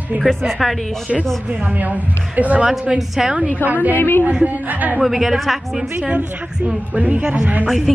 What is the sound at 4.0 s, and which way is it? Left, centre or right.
Speech, left.